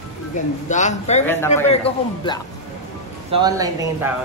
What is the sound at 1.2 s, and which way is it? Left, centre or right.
Speech, centre.